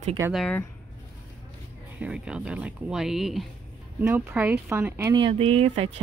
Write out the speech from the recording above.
Together. Here we go. They're like white. No price on any of these. I